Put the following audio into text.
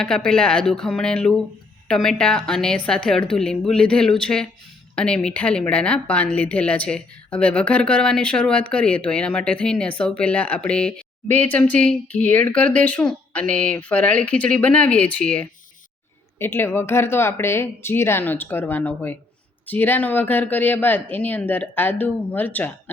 કાપેલા આદુ ખમણેલું, ટમેટાં અને સાથે અડધું લીંબુ લીધેલું છે અને મીઠા લીમડાના પાન લીધેલા છે. હવે વઘાર કરવાની શરૂઆત કરીએ તો એના માટે થઈને સૌ પહેલાં આપણે 2 ચમચી ઘી એડ કરી દઈશું અને ફરાળી ખીચડી બનાવીએ છીએ એટલે વઘાર તો આપણે જીરાનો જ કરવાનો હોય. જીરાનો વઘાર કર્યા બાદ એની અંદર આદુ, મરચાં.